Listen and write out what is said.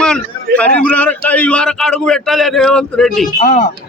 కరీంనగర్ ఈ వరకు అడుగు పెట్టలే రేవంత్ రెడ్డి.